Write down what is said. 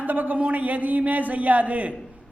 அந்த பக்கம் மூணு எதையுமே செய்யாது.